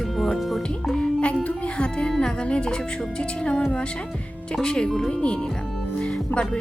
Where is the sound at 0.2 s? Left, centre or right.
Centre.